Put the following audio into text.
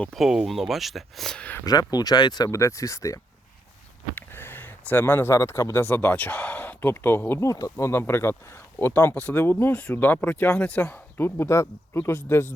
Повно, бачите? Вже, виходить, буде цвісти. Це в мене зараз така буде задача. Тобто одну, ну, наприклад, отам посадив одну, сюди протягнеться, тут буде, тут ось десь.